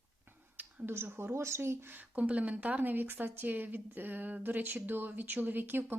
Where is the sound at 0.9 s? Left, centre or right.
Right.